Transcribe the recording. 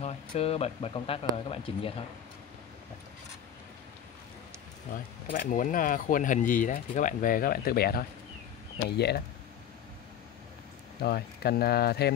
Thôi, cứ bật công tắc rồi các bạn chỉnh nhiệt thôi. Rồi, các bạn muốn khuôn hình gì đấy thì các bạn về các bạn tự bẻ thôi. Này dễ lắm. Rồi, cần thêm.